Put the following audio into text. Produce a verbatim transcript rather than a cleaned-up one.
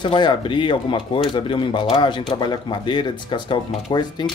Você vai abrir alguma coisa, abrir uma embalagem, trabalhar com madeira, descascar alguma coisa, tem que